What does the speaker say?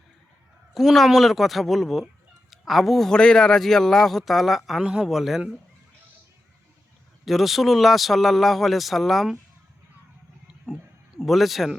কোন আমলের কথা বলবো? আবু হুরায়রা রাদিয়াল্লাহু তাআলা আনহু বলেন যে রসুলুল্লাহ সাল্লাল্লাহু আলাইহি সাল্লাম বলেছেন।